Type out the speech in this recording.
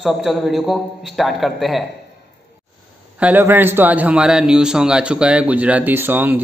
सो अब चलो वीडियो को स्टार्ट करते हैं। हेलो फ्रेंड्स, तो आज हमारा न्यू सॉन्ग आ चुका है, गुजराती सॉन्ग।